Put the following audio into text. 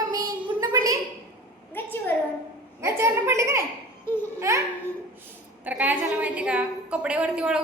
मी कुठनं पडली? गच्चीवरून. गच्चीवरनं पडली का नाही? हा? तर काय झालं माहिती का, कपड्यावरती वाळू.